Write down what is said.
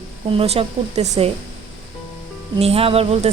কুমড়ো শাক কুটতেছে। নিহা আবার বলতেছে।